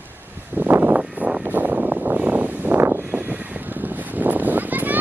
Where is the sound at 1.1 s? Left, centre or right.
Centre.